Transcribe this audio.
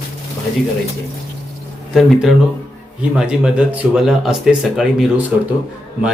भाजी करायची आहे. तर मित्रांनो, ही माझी मदत शोभाला असते. सकाळी मी रोज करतो.